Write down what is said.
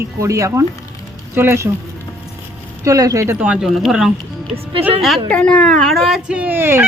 করি এখন? চলে এসো, চলে এসো, এটা তোমার জন্য, ধরে নাও। একটা না, আরো আছে।